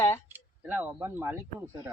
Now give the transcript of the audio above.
પેલા ઓબન માલિક કોણ છે?